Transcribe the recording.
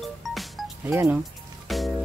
Ayan, oh.